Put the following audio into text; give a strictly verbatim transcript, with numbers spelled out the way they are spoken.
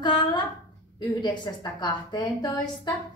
Yhdeksästä kahteentoista.